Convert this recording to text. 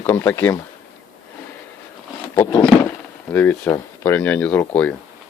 Таким. Потужно. Дивіться, в порівнянні з рукою.